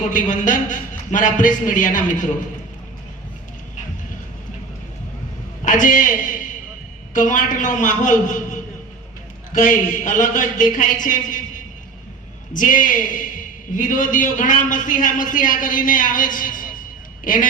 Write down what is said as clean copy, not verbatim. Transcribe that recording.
કોટી વંદન મારા પ્રેસ મીડિયાના મિત્રો. આજે કવાંટનો માહોલ કઈ અલગ જ દેખાય છે. જે વિરોધીઓ ઘણા મસીહા મસીહા કરીને આવે છે, એને.